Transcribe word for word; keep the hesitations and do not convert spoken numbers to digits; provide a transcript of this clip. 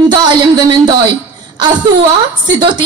Ndalem dhe mendoj, a thua si do të.